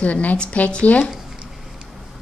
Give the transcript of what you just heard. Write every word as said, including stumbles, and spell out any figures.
To the next page here.